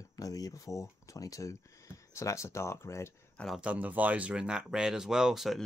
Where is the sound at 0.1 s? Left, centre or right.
Left.